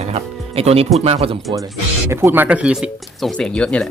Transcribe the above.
นะครับไอตัวนี้พูดมากพอสมควรเลยไอพูดมากก็คือส่งเสียงเยอะเนี่ยแหละ